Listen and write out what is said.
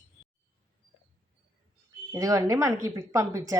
ఇదిగోండి, మనకి పిక్ పంపించారు.